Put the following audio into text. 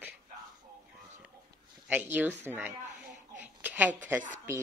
I use my cat speak.